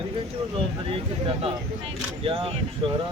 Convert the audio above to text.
नागरिकांची पण जबाबदारी आहे की त्यांना या शहरात.